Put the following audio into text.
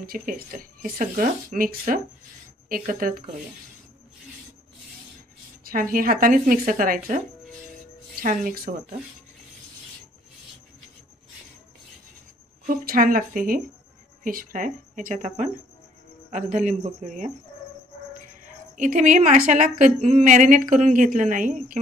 Paste हे सगळं mix एकत्रित करूया. छान हे हातानेच मिक्स करायचं, छान मिक्स होतं. खूप छान लागते ही फिश फ्राय. याच्यात आपण अर्ध लिंबू पिळूया. इथे मी माशाला मॅरिनेट करून घेतलं नाही.